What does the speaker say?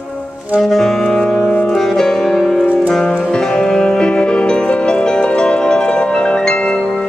(no speech)